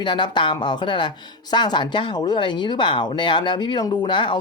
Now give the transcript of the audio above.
นะนับตามเขาเรียกอะไรสร้างศาลเจ้าหรืออะไรอย่างนี้หรือเปล่านะครับนะพี่ๆลองดูนะเอา